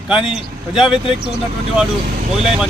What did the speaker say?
కానీ ప్రజా వ్యతిరేకత ఉన్నటువంటి వాడు మొగిలయ్య.